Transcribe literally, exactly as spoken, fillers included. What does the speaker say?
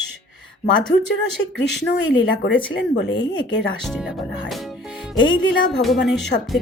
মাধুর্য রসে কৃষ্ণ এই লীলা করেছিলেন বলেই একে রাসলীলা বলা হয়। এই লীলা ভগবানের সব থেকে।